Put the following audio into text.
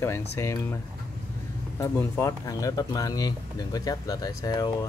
Các bạn xem ếch Bullfrog ăn ếch Batman nha, đừng có trách là tại sao.